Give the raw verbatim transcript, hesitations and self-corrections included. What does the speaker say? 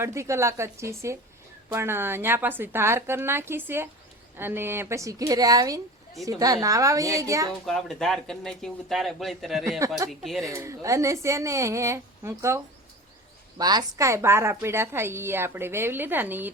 અડધી કલાક જ થઈ છે, પણ ત્યાં પાછી ધાર કરી નાખી છે અને પછી ઘેરે આવીને સીધા નાવા વહી ગયા. આપણે ધાર કરી નાખી, હું તારે બળતરા રે પાછી ઘેરે હું કહું. અને છે ને હે હું કહું બાસકાય બારા પીડા થાય, ઈ આપણે વેવી લીધા ને ઈ.